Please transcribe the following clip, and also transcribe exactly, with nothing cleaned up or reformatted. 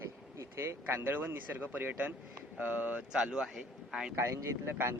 इथे कांदळवन निसर्ग पर्यटन अ, चालू आहे आणि काळिंजे इथलं कांदळ.